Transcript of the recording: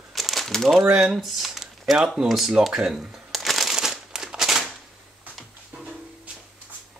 Lawrence Erdnusslocken.